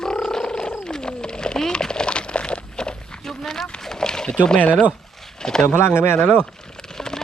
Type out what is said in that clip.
นี่ จุบเลยเนาะ ไปจุ๊บแม่นะลูกไปเติมพลังให้แม่นะลูก